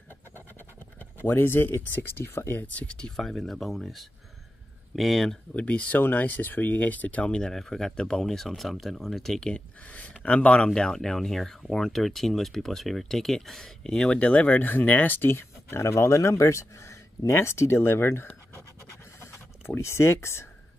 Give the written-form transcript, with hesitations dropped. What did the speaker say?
What is it? It's 65. Yeah, it's 65 in the bonus. Man, it would be so nice is for you guys to tell me that I forgot the bonus on something on a ticket. I'm bottomed out down here. Warren 13, most people's favorite ticket. And you know what delivered? Nasty. Out of all the numbers. Nasty delivered. 46.